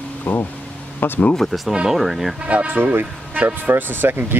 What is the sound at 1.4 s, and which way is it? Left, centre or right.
Speech, centre.